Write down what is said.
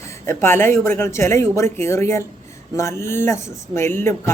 പല യൂബറുകൾ, ചില യൂബർ കയറിയാൽ നല്ല സ്മെല്ലും.